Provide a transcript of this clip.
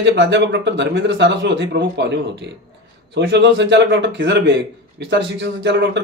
प्राध्यापक डॉक्टर धर्मेंद्र सारस्वत हे प्रमुख पाहुणे होते. संशोधन संचालक डॉक्टर खिजर बेग, विस्तार शिक्षण संचालक डॉक्टर.